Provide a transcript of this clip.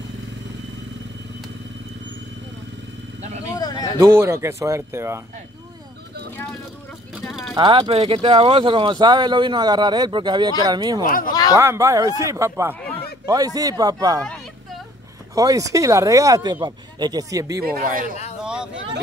Duro, qué suerte, va. Ah, pero es que este baboso, como sabe, lo vino a agarrar él porque sabía que era el mismo. Juan, vaya, hoy sí, papá. Hoy sí, papá. Hoy sí, la regaste, papá. Es que sí es vivo, vaya.